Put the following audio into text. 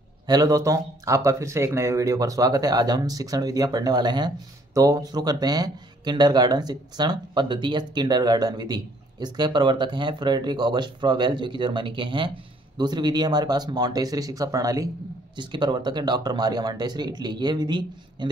Hello दोस्तों, आपका फिर से एक नए वीडियो पर स्वागत है। आज हम शिक्षण विधियां पढ़ने वाले हैं। तो शुरू करते हैं किंडरगार्टन शिक्षण पद्धति या किंडरगार्टन विधि। इसके प्रवर्तक हैं फ्रेडरिक ऑगस्ट फ्रॉबेल, जो कि जर्मनी के हैं। दूसरी विधि है हमारे पास मॉन्टेसरी शिक्षा प्रणाली, जिसकी प्रवर्तक है डॉक्टर मारिया मॉन्टेसरी, इटली। ये विधि।